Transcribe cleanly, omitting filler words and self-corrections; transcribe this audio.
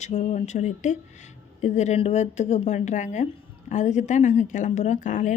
வச்சுக்கிடுவோன்னு சொல்லிட்டு இது ரெண்டு பேர்த்துக்கும் பண்ணுறாங்க. அதுக்கு தான் நாங்கள் கிளம்புறோம். காலையில்.